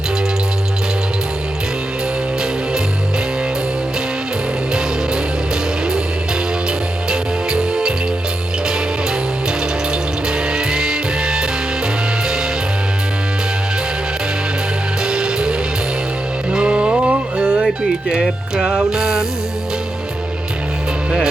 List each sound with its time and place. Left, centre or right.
7.1 s music: centre
10.5 s music: centre
15.0 s music: centre